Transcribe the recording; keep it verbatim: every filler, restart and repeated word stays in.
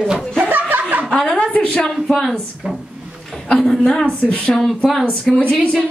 Ананасы в шампанском. Ананасы в шампанском. Удивительно.